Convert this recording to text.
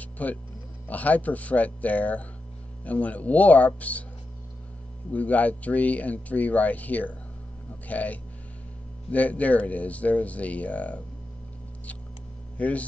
Put a hyperfret there, and when it warps, we've got 3 and 3 right here. Okay, there it is. There's the here's